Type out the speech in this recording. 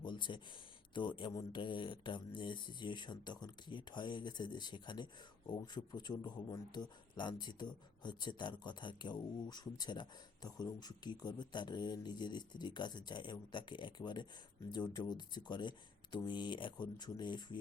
বলছে। তো এমনটা একটা সিচুয়েশন তখন ক্রিয়েট হয়ে গেছে যে সেখানে অংশু প্রচণ্ড অপমানিত, লাঞ্ছিত হচ্ছে, তার কথা কেউ শুনছে না। তখন অংশু কী করবে, তার নিজের স্ত্রীর কাছে যায় এবং তাকে একেবারে জোর জবরদস্তি করে, তুমি এখন শুয়ে।